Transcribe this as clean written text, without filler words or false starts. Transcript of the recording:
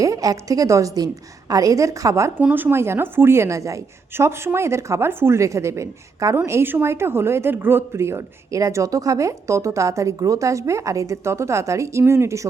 1 থেকে 10 দিন। আর এদের খাবার কোনো সময় যেন ফুরিয়ে না যায়, সব সময় এদের খাবার ফুল রেখে দেবেন, কারণ এই সময়টা হলো এদের গ্রোথ পিরিয়ড। এরা যত খাবে তত তাড়াতাড়ি গ্রোথ আসবে আর এদের তত তাড়াতাড়ি ইমিউনিটি।